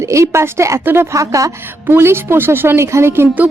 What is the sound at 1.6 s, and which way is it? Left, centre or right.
Speech, right.